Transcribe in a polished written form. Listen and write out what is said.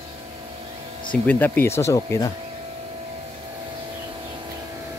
50 pesos, okay na.